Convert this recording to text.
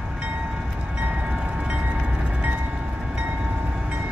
(no speech)